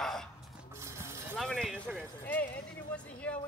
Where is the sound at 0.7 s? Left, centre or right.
Centre.